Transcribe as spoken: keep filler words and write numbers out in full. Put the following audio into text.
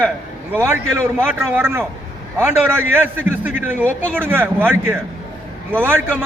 உங்க வாழ்க்கையில ஒரு மாற்றம் வரணும். ஆண்டவராகிய இயேசு கிறிஸ்து கிட்ட நீங்க ஒப்பு கொடுங்க உங்க வாழ்க்கைய. உங்க வாழ்க்கை.